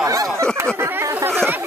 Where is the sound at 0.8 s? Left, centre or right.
Right.